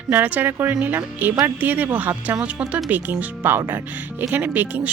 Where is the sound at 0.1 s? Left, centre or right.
Right.